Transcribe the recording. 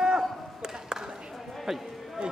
はい。